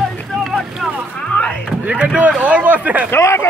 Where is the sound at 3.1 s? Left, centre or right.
Left.